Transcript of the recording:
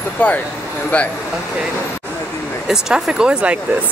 The park and back. Okay. Is traffic always like this?